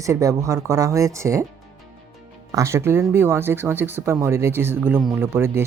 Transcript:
এর ব্যবহার করা হয়েছে। অশোক লেল্যান্ড B1616 super মডেলের চেসিসগুলো মূল্য পড়ে।